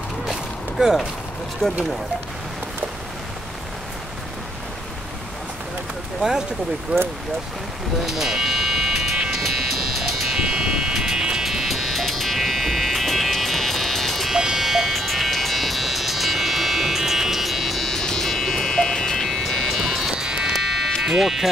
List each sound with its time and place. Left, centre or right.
0.3 s a sound: centre
1.6 s speech: centre
6.9 s speech: right
8.0 s music: centre
9.3 s music: centre
10.3 s music: centre
14.3 s music: centre
19.7 s music: centre
20.2 s music: centre
21.1 s speech: centre